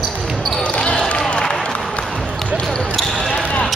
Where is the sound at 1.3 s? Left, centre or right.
Left.